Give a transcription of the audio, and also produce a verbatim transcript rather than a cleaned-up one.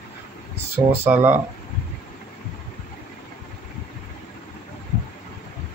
सौ साला।